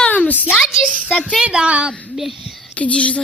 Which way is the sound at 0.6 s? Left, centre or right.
Centre.